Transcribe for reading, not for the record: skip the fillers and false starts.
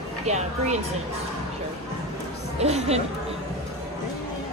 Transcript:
Yeah, 3 and 6. Sure.